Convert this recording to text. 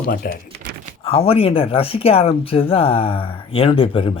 மாட்டார். அவர் என்னை ரசிக்க ஆரம்பித்தது தான் என்னுடைய பெருமை.